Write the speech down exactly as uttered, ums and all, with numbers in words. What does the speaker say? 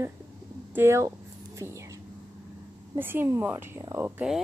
Deel vier. Misschien morgen, oké?